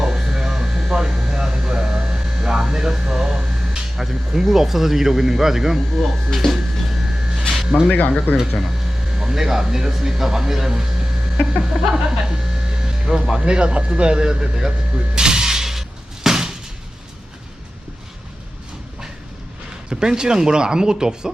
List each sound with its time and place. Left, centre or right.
0.0 s hum: centre
7.3 s a sound: centre
7.9 s speech: left
9.1 s speech: centre
14.9 s a sound: centre
19.9 s speech: centre